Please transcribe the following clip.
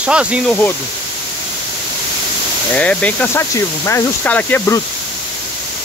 Sozinho no rodo. É bem cansativo, mas os caras aqui é bruto.